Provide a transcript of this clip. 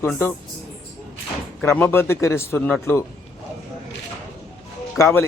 క్రమబద్ధీకరిస్తున్నట్లు కావలి.